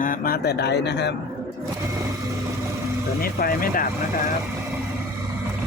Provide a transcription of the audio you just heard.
มาแต่ใดนะครับ ตัวนี้ไฟไม่ดับนะครับ